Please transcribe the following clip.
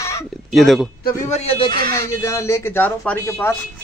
ये देखो। तो व्यूअर ये देखें, मैं ये जो है लेके जा रहा हूँ पारी के पास।